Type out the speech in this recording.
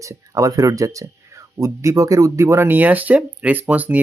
আবার ফেরত যাচ্ছে। উদ্দীপকের উদ্দীপনা নিয়ে আসছে, রেসপন্স নিয়ে।